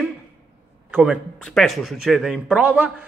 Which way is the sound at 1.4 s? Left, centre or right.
Centre.